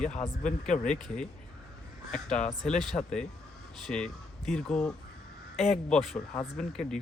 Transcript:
হাজবেন্ডকে রেখে একটা ছেলের সাথে সে দীর্ঘ ১ বছর হাজবেন্ডকে।